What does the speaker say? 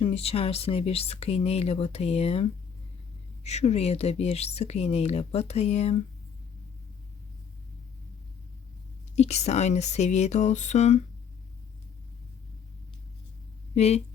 Şunun içerisine bir sık iğne ile batayım. Şuraya da bir sık iğne ile batayım. İkisi aynı seviyede olsun. Ve